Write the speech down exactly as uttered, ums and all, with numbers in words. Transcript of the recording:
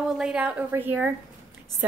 Laid out over here. So.